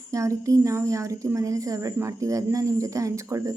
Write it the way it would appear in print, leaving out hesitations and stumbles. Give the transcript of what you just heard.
ಯಾವ ರೀತಿ ನಾವು ಯಾವ ರೀತಿ ಮನೇಲಿ ಸೆಲೆಬ್ರೇಟ್ ಮಾಡ್ತೀವಿ, ಅದನ್ನ ನಿಮ್ಮ ಜೊತೆ ಹಂಚ್ಕೊಳ್ಬೇಕು.